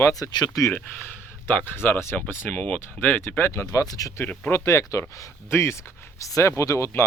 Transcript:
24. Так, зараз я вам підсніму. От, 9,5 на 24. Протектор, диск, все буде однаково.